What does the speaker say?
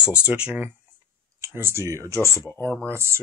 Stitching. Here's the adjustable armrests.